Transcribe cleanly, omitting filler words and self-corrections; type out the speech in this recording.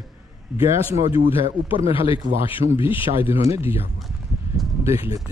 Gas मौजूद है। ऊपर मेरे ख्याल एक वाशरूम भी शायद इन्होंने दिया हुआ है, देख लेते हैं।